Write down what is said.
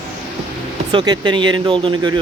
Soketlerin yerinde olduğunu görüyorsunuz.